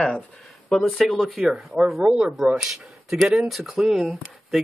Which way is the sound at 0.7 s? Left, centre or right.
Centre.